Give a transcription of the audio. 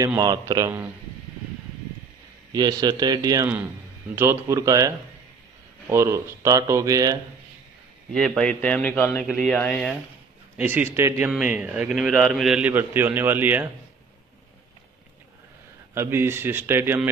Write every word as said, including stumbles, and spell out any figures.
मातरम। ये स्टेडियम जोधपुर का है और स्टार्ट हो गया है। ये भाई टाइम निकालने के लिए आए हैं। इसी स्टेडियम में अग्निवीर आर्मी रैली भर्ती होने वाली है। अभी इस स्टेडियम में।